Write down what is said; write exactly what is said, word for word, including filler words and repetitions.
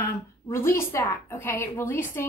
Um, release that, okay? Releasing.